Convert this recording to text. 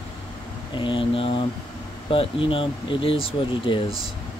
And but you know, it is what it is.